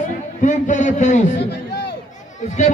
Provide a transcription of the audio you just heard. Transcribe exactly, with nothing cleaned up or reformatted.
तीन तेरह तेईस। इसके।